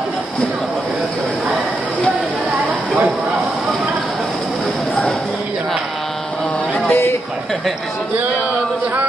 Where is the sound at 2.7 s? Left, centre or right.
Right.